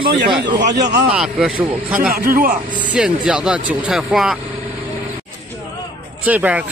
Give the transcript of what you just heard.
大盒15，看看现绞的韭菜花。这边。